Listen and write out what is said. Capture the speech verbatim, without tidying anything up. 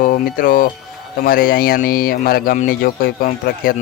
મિત્રો, તમારે અહીંયાની અમારા ગામની જો કોઈ પણ પ્રખ્યાત.